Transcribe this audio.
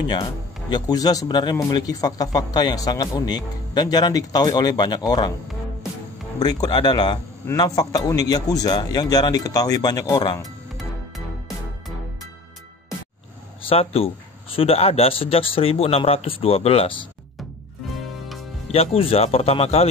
Yakuza sebenarnya memiliki fakta-fakta yang sangat unik dan jarang diketahui oleh banyak orang. Berikut adalah 6 fakta unik Yakuza yang jarang diketahui banyak orang. 1. Sudah ada sejak 1612. Yakuza pertama kali